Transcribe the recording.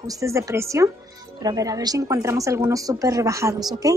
Ajustes de precio. Pero a ver si encontramos algunos súper rebajados, ¿ok?